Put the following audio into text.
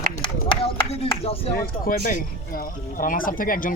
খুয়াই ভাই, runners up থেকে একজন।